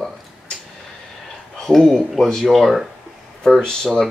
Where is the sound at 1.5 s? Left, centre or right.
Centre.